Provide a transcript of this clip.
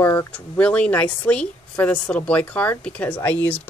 Worked really nicely for this little boy card because I used